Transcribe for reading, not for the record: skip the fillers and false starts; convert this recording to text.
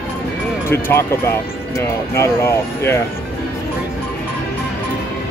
To talk about. No, not at all. Yeah.